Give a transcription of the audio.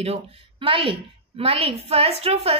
మళ్ళీ first row first.